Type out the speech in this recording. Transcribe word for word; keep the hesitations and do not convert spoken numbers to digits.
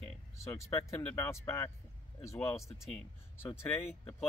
Game. So expect him to bounce back as well as the team. So today, the play.